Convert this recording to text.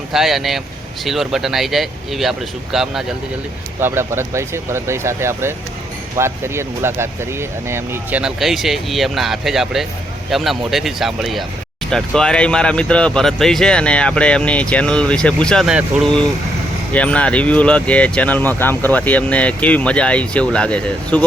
થાય અને silver button આવી જાય એવી આપણે શુભકામના જલ્દી જલ્દી. તો આપણે ભરતભાઈ છે, ભરતભાઈ સાથે આપણે વાત કરીએ અને મુલાકાત કરીએ અને એમની ચેનલ કઈ છે એ એમના હાથે જ આપણે એમના મોઢેથી જ સાંભળીએ આપણે. સ્ટાર્ટ. તો આ રહ્યા મારા મિત્ર ભરતભાઈ છે અને આપણે એમની ચેનલ વિશે પૂછ્યા ને થોડું એમના રિવ્યૂ લો કે ચેનલમાં કામ કરવાથી એમને કેવી મજા આવી છે એવું લાગે છે. શું?